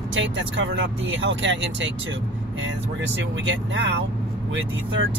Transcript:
Tape that's covering up the Hellcat intake tube. And we're going to see what we get now with the third.